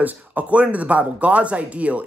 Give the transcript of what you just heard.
According to the Bible, God's ideal